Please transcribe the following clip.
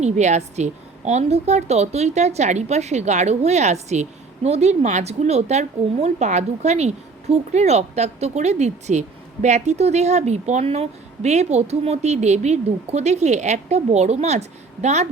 নিভে আসছে। অন্ধকার ততই তার চারিপাশে গাঢ় হয়ে আসছে। নদীর মাছগুলো তার কোমল পা দুখানি ঠুকরে রক্তাক্ত করে দিচ্ছে। ব্যথিত দেহা বিপন্ন বেপথুমতী দেবীর দুঃখ দেখে একটা বড় মাছ দাঁত।